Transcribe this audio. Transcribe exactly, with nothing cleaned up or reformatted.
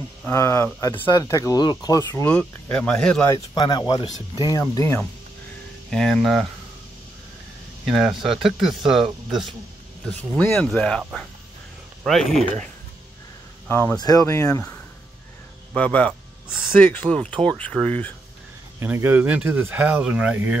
Uh, I decided to take a little closer look at my headlights, find out why they're so damn dim. And, uh, you know, so I took this, uh, this, this lens out right here. Um, it's held in by about six little Torx screws, and it goes into this housing right here.